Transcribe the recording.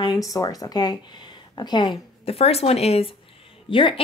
Source, okay? Okay, the first one is your